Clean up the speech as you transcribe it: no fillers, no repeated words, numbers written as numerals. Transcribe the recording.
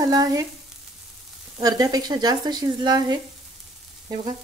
झाला आहे, अर्ध्यापेक्षा जास्त शिजला आहे. हे बघा.